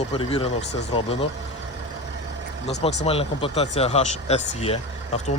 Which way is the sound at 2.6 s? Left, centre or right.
Centre.